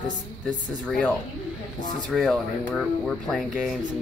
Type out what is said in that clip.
This is real. This is real. I mean, we're playing games. And